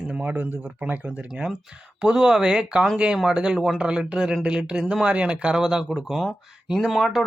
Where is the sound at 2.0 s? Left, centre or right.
Centre.